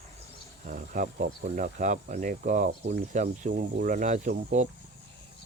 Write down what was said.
ครับขอบคุณนะครับ อันนี้ก็คุณซัมซุงบูรณะสมภพ